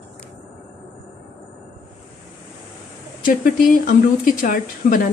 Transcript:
चटपटे अमरूद के चाट बनाने।